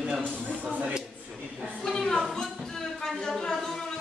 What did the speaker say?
Punem la vot candidatura domnului.